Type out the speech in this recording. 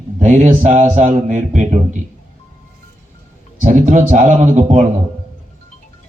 ధైర్య సాహసాలు నేర్పేటువంటి చరిత్రలో చాలామంది గొప్పవాళ్ళు ఉన్నారు.